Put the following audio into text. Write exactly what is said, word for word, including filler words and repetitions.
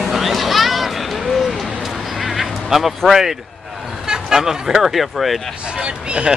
I'm afraid. I'm very afraid. Should be.